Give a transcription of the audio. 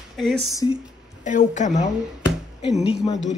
Esse é o canal Enigma do